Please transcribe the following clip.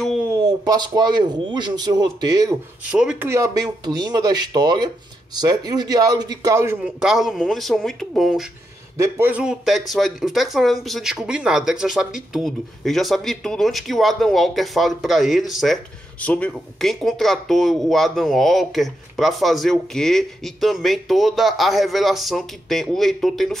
O Pasquale Ruju, no seu roteiro, soube criar bem o clima da história, certo? E os diálogos de Carlo Moni são muito bons. Depois o Tex vai. O Tex na verdade não precisa descobrir nada, o Tex já sabe de tudo. Ele já sabe de tudo antes que o Adam Walker fale para ele, certo? Sobre quem contratou o Adam Walker para fazer o quê e também toda a revelação que tem o leitor tem no